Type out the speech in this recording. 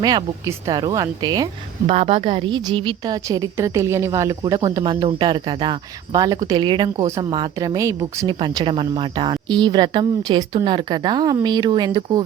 ఆ బుక్ ఇస్తారు అంతే. బాబా గారి జీవిత చరిత్ర తెలియని వాళ్ళు కూడా కొంతమంది ఉంటారు కదా, వాళ్ళకు తెలియడం కోసం మాత్రమే ఈ బుక్స్ని పంచడం అనమాట. ఈ వ్రతం చేస్తున్నారు కదా, మీరు ఎందుకు